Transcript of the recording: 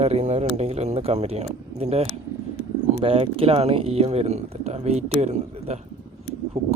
അറിയുന്നവരുണ്ടെങ്കിൽ ഒന്ന് കമൻറ്റ് ചെയ്യണം. ഇതിന്റെ ബാക്കിലാണ് ഈയം വരുന്നത് കേട്ടോ, വെയിറ്റ് വരുന്നത്. ഇതാ ഹുക്ക്.